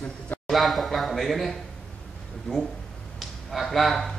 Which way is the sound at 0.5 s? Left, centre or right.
Centre.